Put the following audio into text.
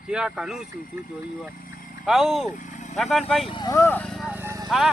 ત્યાં ઘણું શું શું જોયું. કહું છગનભાઈ. હા.